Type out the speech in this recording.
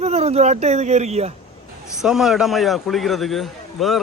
அட்டை இதுக்கு இருக்கியா? செம இடமையா குளிக்கிறதுக்கு. வேற.